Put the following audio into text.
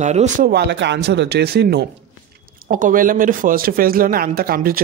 So వాళ్ళకి answer వచ్చేసి no. ఒకవేళ మీరు ఫస్ట్ ఫేజ్లోనే అంత కంప్లీట్.